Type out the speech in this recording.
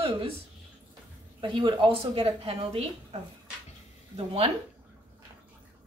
Lose, but he would also get a penalty of the 1.